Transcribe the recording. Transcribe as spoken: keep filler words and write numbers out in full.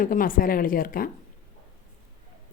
നമുക്ക് മസാലകൾ ചേർക്കാം.